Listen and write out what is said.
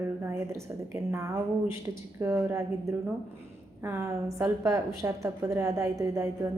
ಎದುರಿಸೋದಕ್ಕೆ. ನಾವು ಇಷ್ಟು ಚಿಕ್ಕವರಾಗಿದ್ರೂ ಸ್ವಲ್ಪ ಹುಷಾರು ತಪ್ಪಿದ್ರೆ ಅದಾಯಿತು ಇದಾಯಿತು.